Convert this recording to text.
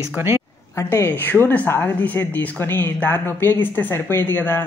తీసుకొని, అంటే షూని సాగదీసేది తీసుకొని దాన్ని ఉపయోగిస్తే సరిపోయేది కదా.